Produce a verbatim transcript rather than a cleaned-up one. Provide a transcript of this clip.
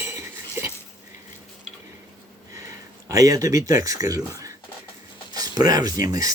А я тобі так скажу. Справжнє.